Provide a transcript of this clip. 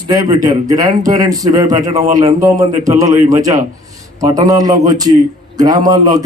Day పెట్టారు. Grand parents day పెట్టడం వల్ల ఎంతోమంది పిల్లలు ఈ మధ్య పట్టణాల్లోకి వచ్చి గ్రామాల్లో.